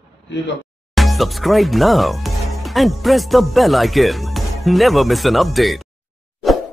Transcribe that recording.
Ye. Subscribe now and press the bell icon. Never miss an update.